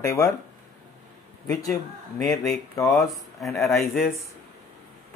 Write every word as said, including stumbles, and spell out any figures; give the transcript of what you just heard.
Whatever which may cause and arises.